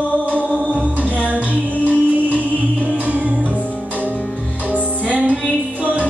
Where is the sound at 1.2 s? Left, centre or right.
Right.